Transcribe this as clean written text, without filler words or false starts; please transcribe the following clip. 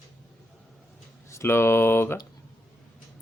స్లోగా.